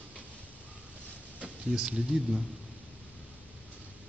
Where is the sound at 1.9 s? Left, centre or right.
Right.